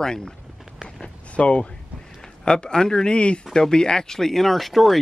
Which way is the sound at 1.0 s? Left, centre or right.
Left.